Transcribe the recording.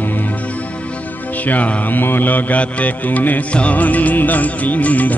শ্যাম লগাতে কোনে চন্দন পিন্ধা।